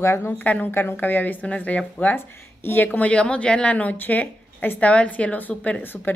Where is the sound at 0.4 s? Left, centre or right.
Centre.